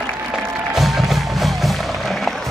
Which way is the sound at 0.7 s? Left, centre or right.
Centre.